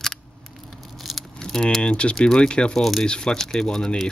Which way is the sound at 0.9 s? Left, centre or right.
Centre.